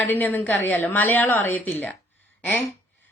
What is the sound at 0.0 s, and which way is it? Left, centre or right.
A woman's voice, left.